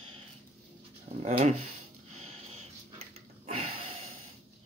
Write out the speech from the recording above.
And then